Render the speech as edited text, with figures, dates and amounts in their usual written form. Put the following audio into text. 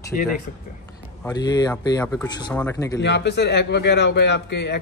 ये देख सकते हैं। और ये यहाँ पे कुछ सामान रखने के लिए, यहाँ पे सर एग वगैरह हो गए आपके, एग।